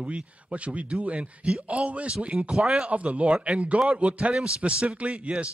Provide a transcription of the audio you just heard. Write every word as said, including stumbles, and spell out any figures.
We, what should we do? And he always will inquire of the Lord, and God will tell him specifically, yes,